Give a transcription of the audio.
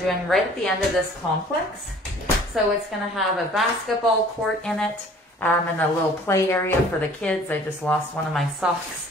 Doing right at the end of this complex. So it's going to have a basketball court in it, and a little play area for the kids. I just lost one of my socks.